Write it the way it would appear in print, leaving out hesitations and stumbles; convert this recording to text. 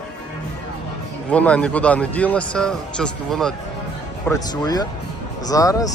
Вона нікуди не ділася, чесно, вона працює зараз.